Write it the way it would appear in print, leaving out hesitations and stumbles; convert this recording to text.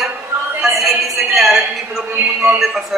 Así que quise crear mi propio mundo donde pasar.